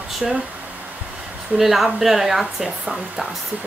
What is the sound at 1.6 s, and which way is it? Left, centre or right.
Speech, centre.